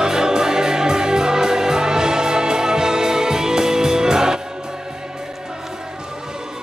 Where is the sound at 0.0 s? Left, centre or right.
Centre.